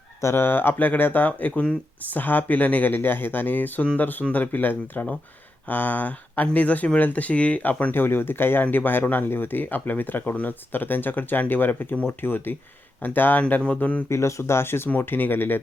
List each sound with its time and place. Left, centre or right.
0.2 s speech: left; by 14.0 s centre
14.1 s speech: left